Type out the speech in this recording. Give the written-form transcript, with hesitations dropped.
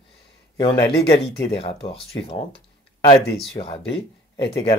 Et on a l'égalité des rapports suivante, AD sur AB est égal